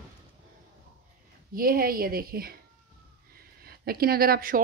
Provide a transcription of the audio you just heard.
ये है, ये देखिए। लेकिन अगर आप शॉर्ट